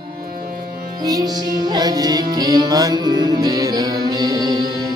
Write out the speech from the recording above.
शिव जी के मंदिर में।